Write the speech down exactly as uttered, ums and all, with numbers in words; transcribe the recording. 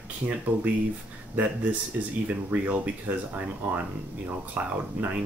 Can't believe that this is even real because I'm on, you know, cloud nine.